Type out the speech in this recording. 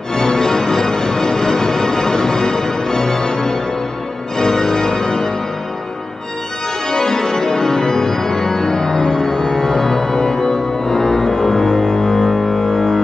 (no speech)